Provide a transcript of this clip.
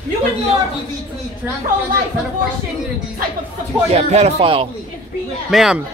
You and your LGBT, transgender, pro-life abortion type of support. Yeah, pedophile. Ma'am.